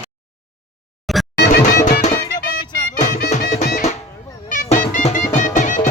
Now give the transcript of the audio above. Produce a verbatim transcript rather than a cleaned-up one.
Video పంపించినాకు.